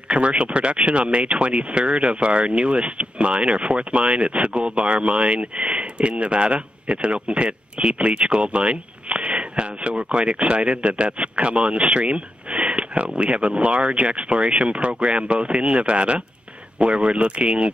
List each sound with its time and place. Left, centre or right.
0.1 s speech: right